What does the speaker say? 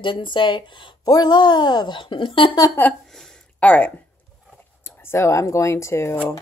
Didn't say for love. All right. So I'm going to